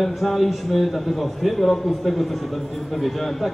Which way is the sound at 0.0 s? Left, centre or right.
Centre.